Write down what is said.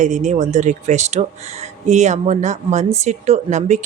ಇದ್ದೀನಿ ಒಂದು ರಿಕ್ವೆಸ್ಟು, ಈ ಅಮ್ಮನ್ನ ಮನಸ್ಸಿಟ್ಟು ನಂಬಿಕೆ.